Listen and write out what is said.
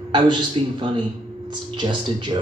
I was just being funny. It's just a joke.